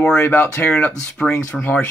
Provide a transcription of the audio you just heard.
Worry about tearing up the springs from harsh